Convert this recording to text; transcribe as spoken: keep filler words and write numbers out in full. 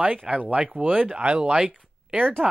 Like, I like wood. I like air